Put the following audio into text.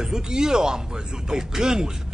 Văzut? Eu am văzut-o. Păi când?